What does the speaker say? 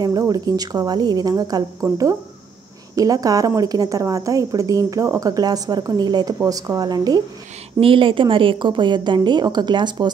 ఉడికించుకోవాలి. ఈ విధంగా కలుపుకుంటూ ఇలా కారం ఉడికిన తర్వాత ఇప్పుడు దీంట్లో ఒక గ్లాస్ వరకు నీళ్ళైతే పోసుకోవాలండి. నీళ్ళైతే మరి ఎక్కువ పోయొద్దండి, ఒక గ్లాస్.